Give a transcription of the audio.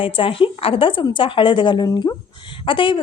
आहे. अर्धा चमचा हळद घालून घेऊ. आता हे.